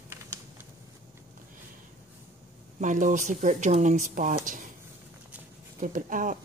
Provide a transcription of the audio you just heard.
My little secret journaling spot. Flip it out.